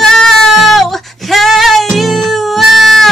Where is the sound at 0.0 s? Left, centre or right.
Centre.